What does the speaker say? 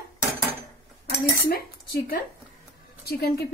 अब इसमें चिकन के।